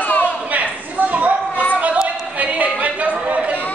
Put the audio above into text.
Outro, mestre. Por cima do outro, aí, vai até os pontos aí.